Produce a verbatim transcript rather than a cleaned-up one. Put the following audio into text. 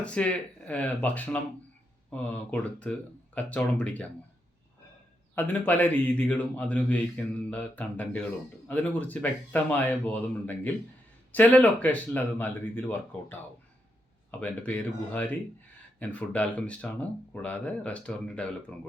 കുറച്ച് ഏഹ്, ഭക്ഷണം ഏഹ്, കൊടുത്ത് കച്ചവടം പിടിക്കാമോ? അതിന് പല രീതികളും അതിനുപയോഗിക്കുന്ന കണ്ടന്റുകളും ഉണ്ട്. അതിനെക്കുറിച്ച് വ്യക്തമായ ബോധമുണ്ടെങ്കിൽ ചില ലൊക്കേഷനിൽ അത് നല്ല രീതിയിൽ വർക്കൗട്ട് ആവും. അപ്പോൾ എന്റെ പേര് ബുഹാരി, ഞാൻ ഫുഡ് ആൽക്കമിസ്റ്റാണ്, കൂടാതെ റെസ്റ്റോറൻറ്റ് ഡെവലപ്പറും കൂടി.